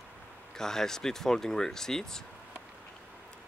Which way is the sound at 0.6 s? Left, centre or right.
Centre.